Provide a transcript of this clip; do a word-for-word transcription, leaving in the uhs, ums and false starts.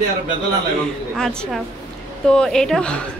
আচ্ছা, তো এটা।